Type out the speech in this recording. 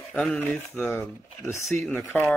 Underneath the seat in the car.